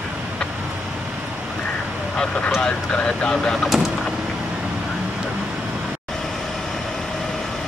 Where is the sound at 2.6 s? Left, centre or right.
Centre.